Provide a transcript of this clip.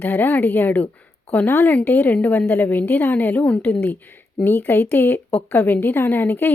ధర అడిగాడు. కొనాలంటే 200 వెండి నాణేలు ఉంటుంది. నీకైతే ఒక్క వెండి నాణానికే.